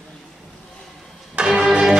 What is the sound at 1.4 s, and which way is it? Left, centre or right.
Music, centre.